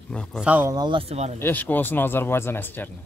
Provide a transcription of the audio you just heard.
Sağ olun, Allah sizi var eləsin. Eşq olsun Azərbaycan əsgərinə.